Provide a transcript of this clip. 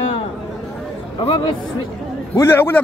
بابا بس. قول لي.